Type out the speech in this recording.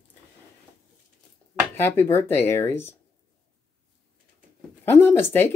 Happy birthday, Aries. If I'm not mistaken,